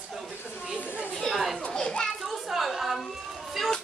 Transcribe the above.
School because of the effort that you've made. It's also feels.